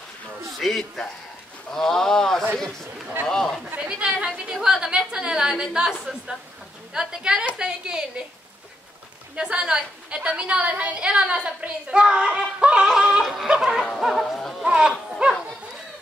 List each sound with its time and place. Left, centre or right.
0.6 s music: centre
1.7 s speech: centre
3.7 s speech: right
4.5 s a woman's voice: centre
9.3 s a woman's voice: centre
13.2 s music: centre
13.5 s a woman's voice: centre
13.8 s music: centre
14.7 s a woman's voice: centre